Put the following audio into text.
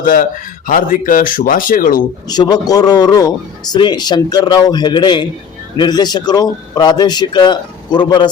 ಹಾರ್ದಿಕ ಶುಭಾಶಯಗಳು. ಶುಭ ಕೋರುವವರು ಶ್ರೀ ಶಂಕರ್ರಾವ್ ಹೆಗಡೆ, ನಿರ್ದೇಶಕರು, ಪ್ರಾದೇಶಿಕ ಕುರುಬರ.